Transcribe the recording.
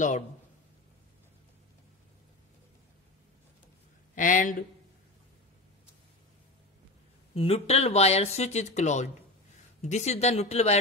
Load and neutral wire switch is closed. This is the neutral wire.